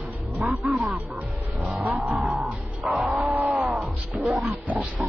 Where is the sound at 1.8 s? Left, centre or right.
Right.